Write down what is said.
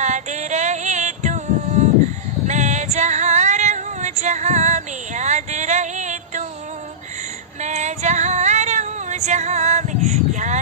रहे तू, मैं जहाँ रहूँ जहाँ में याद रहे तू, मैं जहाँ रहूँ जहाँ में याद।